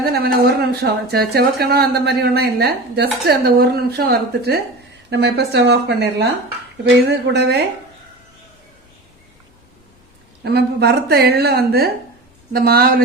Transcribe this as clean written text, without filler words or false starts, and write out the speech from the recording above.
நம்ம ஒரு நிமிஷம் செவக்கணும் அந்த மாதிரி ஒன்றும் இல்லை, ஜஸ்ட் அந்த ஒரு நிமிஷம் வறுத்துட்டு நம்ம இப்போ ஸ்டவ் ஆஃப் பண்ணிடலாம். இப்போ இது கூடவே நம்ம இப்போ வறுத்த எள்ளை வந்து இந்த மாவில்.